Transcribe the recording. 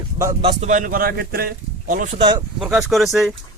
বাস্তবায়ন করার ক্ষেত্রে অলসতা প্রকাশ করেছে।